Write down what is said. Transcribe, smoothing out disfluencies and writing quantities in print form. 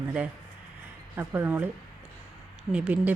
അല്ലേ? അപ്പോൾ നമ്മൾ നബിന്റെ.